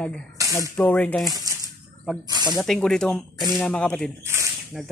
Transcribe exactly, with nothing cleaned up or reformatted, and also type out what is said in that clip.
Nag, nag-flooring kami. Pag, pagdating ko dito kanina mga kapatid, nag